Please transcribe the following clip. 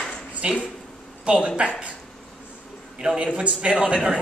Steve, bowl it back. You don't need to put spin on it or